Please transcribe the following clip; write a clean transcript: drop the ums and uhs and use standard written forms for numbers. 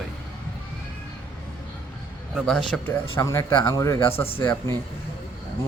আপনার বাসার সামনে একটা আঙুরের গাছ আছে, আপনি।